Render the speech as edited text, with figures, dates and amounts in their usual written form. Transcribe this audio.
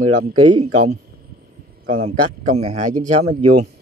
15 kg công, công làm cắt, công ngày 296 mét vuông.